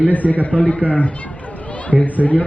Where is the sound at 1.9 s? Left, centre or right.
Centre.